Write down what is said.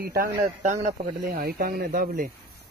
टांग ना पकड़ ले, हाँ टांग ने दाब ले।